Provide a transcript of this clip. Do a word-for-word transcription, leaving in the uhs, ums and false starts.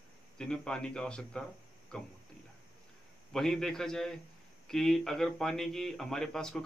जिनमें पानी की आवश्यकता कम होती है। वहीं देखा जाए कि अगर पानी की हमारे पास कोई।